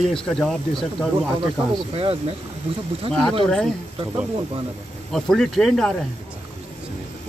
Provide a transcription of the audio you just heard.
ये इसका जवाब दे सकता है और वो आते कहाँ से? आ तो रहे हैं और फुली ट्रेंड आ रहे हैं।